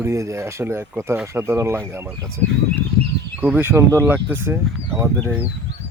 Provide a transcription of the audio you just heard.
জুড়িয়ে যায়। আসলে এক কথা অসাধারণ লাগে আমার কাছে, খুবই সুন্দর লাগতেছে আমাদের এই।